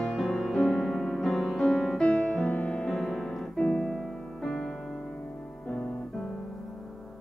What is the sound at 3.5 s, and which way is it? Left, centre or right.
Music, centre.